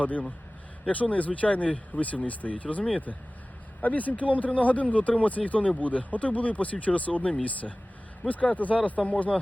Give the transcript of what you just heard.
Годину. Якщо не звичайний висівний стоїть, розумієте? А 8 км на годину дотримуватися ніхто не буде. Ото й буде посів через одне місце. Ви скажете, зараз там можна.